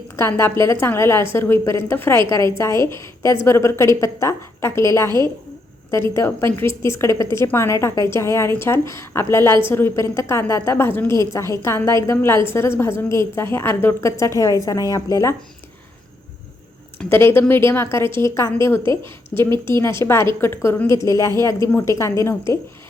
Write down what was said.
कांदा आपल्याला चांगला लालसर होईपर्यंत फ्राय करायचा आहे. त्याचबरोबर कढीपत्ता टाकलेला आहे. तर इथं 25-30 कढीपत्त्याचे पानं टाकायचे आहे आणि छान आपला लालसर होईपर्यंत कांदा आता भाजून घ्यायचा आहे. कांदा एकदम लालसरच भाजून घ्यायचा आहे, अर्धवट कच्चा ठेवायचा नाही आपल्याला. तर एकदम मीडियम आकाराचे हे कांदे होते, जे मी 3 असे बारीक कट करून घेतलेले आहे, अगदी मोठे कांदे नव्हते.